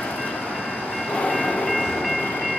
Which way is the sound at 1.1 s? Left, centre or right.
Centre.